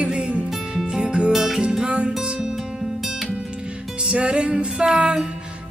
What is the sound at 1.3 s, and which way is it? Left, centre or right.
Music, centre.